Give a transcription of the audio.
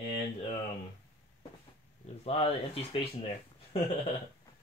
And there's a lot of empty space in there.